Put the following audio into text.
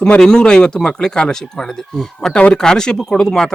ಸುಮಾರು 250 ಮಕ್ಕಳಿಗೆ ಸ್ಕಾಲರ್ಶಿಪ್ ಮಾಡಿದ್ವಿ. ಬಟ್ ಅವ್ರಿಗೆ ಸ್ಕಾಲರ್ಶಿಪ್ ಕೊಡೋದು ಮಾತ್ರ.